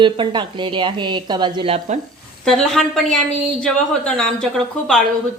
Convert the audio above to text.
पण टाकलेले आहे एका बाजूला आपण. तर लहानपणी आम्ही जेव्हा होतो ना, आमच्याकडं खूप आळू होती.